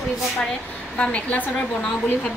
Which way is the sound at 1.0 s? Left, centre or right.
Left.